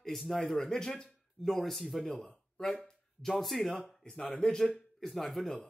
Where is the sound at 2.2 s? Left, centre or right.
Centre.